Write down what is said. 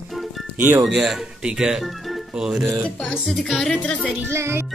ये हो गया है, ठीक है। और पास से दिखा रहे हो, इतना जहरीला है।